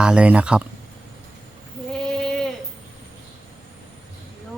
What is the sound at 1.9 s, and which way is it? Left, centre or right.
Sheep, centre.